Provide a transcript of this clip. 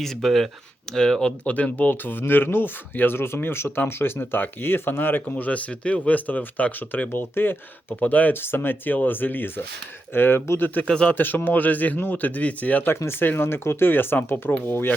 Би один болт внирнув, я зрозумів, що там щось не так. І фонариком уже світив, виставив так, що три болти попадають в саме тіло заліза. Будете казати, що може зігнути. Дивіться, я так не сильно не крутив, я сам попробував, як.